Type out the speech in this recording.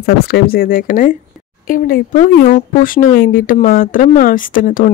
Subscribe ചെയ്തേക്കണേ. ഇവിടെ ഇപ്പോൾ യോക്ക് പോർഷന് വേണ്ടിയിട്ട് മാത്രം ആവശ്യത്തിന് തുണി.